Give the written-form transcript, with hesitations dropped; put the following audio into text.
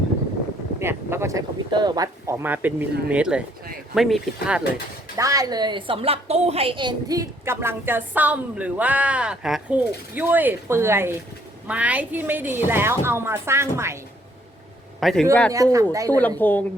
เนี่ยแล้วก็ใช้คอมพิวเตอร์วัดออกมาเป็นมิลลิเมตรเลย ใช่ ไม่มีผิดพลาดเลย ได้เลยสำหรับตู้ high-end ที่กำลังจะซ่อมหรือว่า ฮะ ผุยุ่ยเปื่อย ไม้ที่ไม่ดีแล้วเอามาสร้างใหม่ หมายถึงว่า เครื่องเนี้ย ตู้ ทำได้เลย ตู้ลำโพง